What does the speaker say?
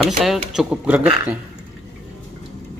Tapi saya cukup greget nih.